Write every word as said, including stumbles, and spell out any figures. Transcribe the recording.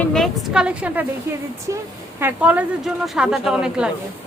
Next কালেকশনটা দেখিয়ে দিচ্ছি। হ্যাঁ, কলেজের জন্য সাদাটা অনেক লাগে।